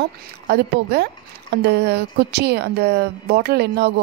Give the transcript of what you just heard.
அது போக அந்த குச்சி, அந்த பாட்டில் என்ன ஆகும்?